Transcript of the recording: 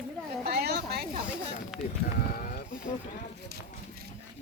ไปเอาไปขับไปเถอะ 30ครับ